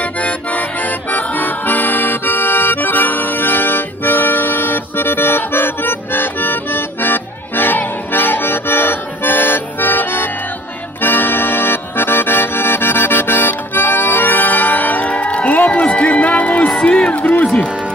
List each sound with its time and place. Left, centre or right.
0.2 s music: left
11.0 s accordion: left
15.7 s a sound: left
17.1 s music: left